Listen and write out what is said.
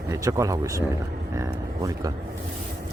예, 적발하고 있습니다. 예, 보니까.